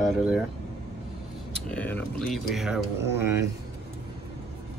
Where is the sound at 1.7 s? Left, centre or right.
Centre.